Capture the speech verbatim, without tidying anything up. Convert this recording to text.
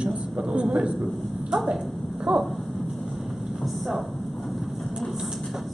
But also Mhm. tastes good. Okay, cool. So, please.